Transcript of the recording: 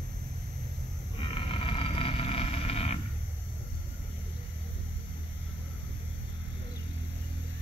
(no speech)